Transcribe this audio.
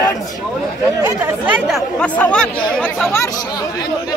إيه ده؟ إزاي ده؟ ما تصورش، ما تصورش.